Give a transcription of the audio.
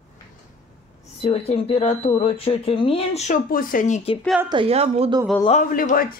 Все, температуру чуть уменьшу, пусть они кипят, а я буду вылавливать.